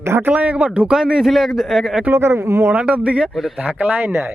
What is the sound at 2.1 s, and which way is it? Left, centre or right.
Speech, right.